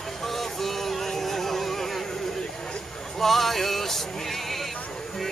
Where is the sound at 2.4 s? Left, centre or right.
Left.